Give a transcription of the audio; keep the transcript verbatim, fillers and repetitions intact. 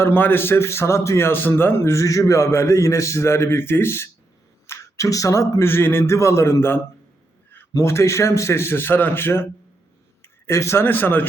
Maalesef sanat dünyasından üzücü bir haberle yine sizlerle birlikteyiz. Türk sanat müziğinin divalarından muhteşem sesli sanatçı, efsane sanatçı.